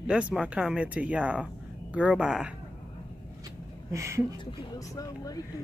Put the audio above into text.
That's my comment to y'all. Girl, bye.